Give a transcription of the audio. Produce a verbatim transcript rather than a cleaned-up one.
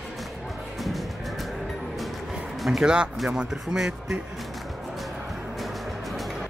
Anche là abbiamo altri fumetti.